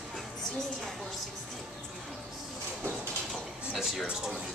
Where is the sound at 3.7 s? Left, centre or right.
Centre.